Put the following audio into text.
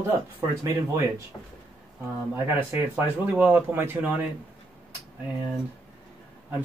Up for its maiden voyage. I gotta say, it flies really well. I put my tune on it, and I'm